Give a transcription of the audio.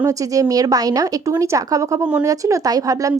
হচ্ছে যে মেয়ের বায়না, একটুখানি চা খাবো খাবো মনে যাচ্ছিলো, তাই ভাবলাম।